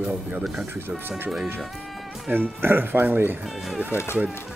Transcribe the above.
The other countries of Central Asia. And finally, if I could,